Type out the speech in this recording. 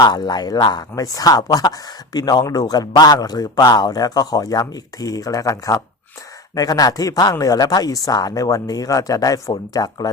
าไหลหลากไม่ทราบว่าพี่น้องดูกันบ้างหรือเปล่านะก็ขอย้ำอีกทีก็แล้วกันครับ ในขณะที่ภาคเหนือและภาคอีสานในวันนี้ก็จะได้ฝนจากกระ